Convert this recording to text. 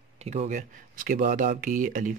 ठीक हो गया। उसके बाद आपकी ये अलिफ।